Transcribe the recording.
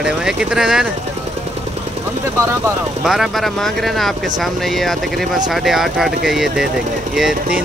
ये कितने हैं ना? 12 12 12 12 मांग रहे हैं ना आपके सामने। ये तकरीबन 8.5 8 के ये दे देंगे। ये 3।